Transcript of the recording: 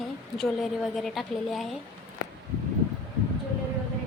Jewellery वगैरे टाकलेली आहे. ज्वेलरी वगैरे.